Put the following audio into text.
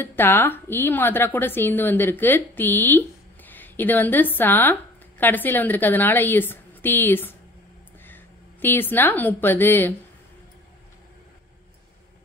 தா, ஈ மாத்திரா கூட சேர்ந்து வந்திருக்கு தீ. இது வந்து சா கடைசியில் வந்திருக்கு, அதனால is. These. தீஸ்னா 30.